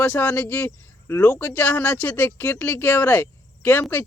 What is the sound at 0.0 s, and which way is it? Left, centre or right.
A man's voice, left.